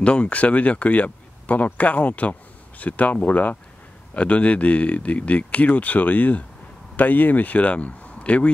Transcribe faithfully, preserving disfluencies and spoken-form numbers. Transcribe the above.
Donc ça veut dire qu'il y a pendant quarante ans, cet arbre-là a donné des, des, des kilos de cerises taillées, messieurs, dames. Et oui.